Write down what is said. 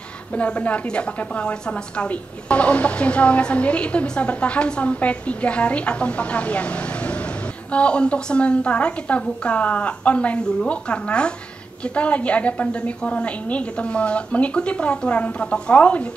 Benar-benar tidak pakai pengawet sama sekali. Kalau untuk cincalangnya sendiri itu bisa bertahan sampai 3 hari atau 4 harian. Untuk sementara kita buka online dulu karena kita lagi ada pandemi corona ini gitu, mengikuti peraturan protokol gitu.